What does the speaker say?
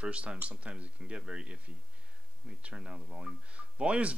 First time, sometimes it can get very iffy. Let me turn down the volume. Volume is